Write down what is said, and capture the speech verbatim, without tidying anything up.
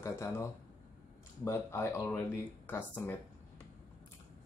Tunnel, but I already custom it.